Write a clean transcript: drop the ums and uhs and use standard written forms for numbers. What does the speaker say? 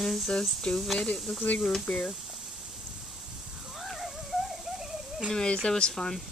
It's so stupid. It looks like root beer. Anyways, that was fun.